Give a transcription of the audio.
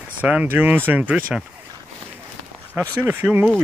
Sand dunes in Britain. I've seen a few movies.